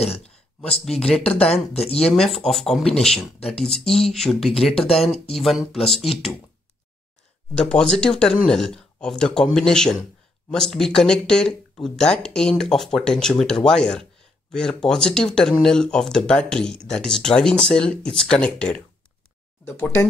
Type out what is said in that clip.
Must be greater than the EMF of combination, that is E should be greater than E1 plus E2. The positive terminal of the combination must be connected to that end of potentiometer wire where positive terminal of the battery, that is driving cell, is connected. The